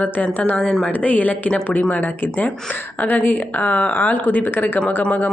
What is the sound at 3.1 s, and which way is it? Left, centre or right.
Speech, left.